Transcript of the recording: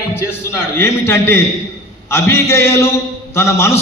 చేస్తున్నాడు. ఏమిటంటే అబీగయీలు తన మనసు.